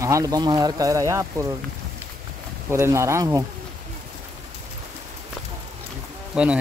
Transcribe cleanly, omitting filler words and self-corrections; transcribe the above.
Ajá, los vamos a dejar caer allá por el naranjo. Bueno,